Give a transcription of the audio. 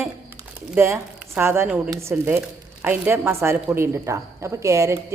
ഇത് സാധാ നൂഡിൽസ് ഉണ്ട്, അതിന്റെ മസാലപ്പൊടി ഉണ്ട് കേട്ടോ. അപ്പോൾ ക്യാരറ്റ്.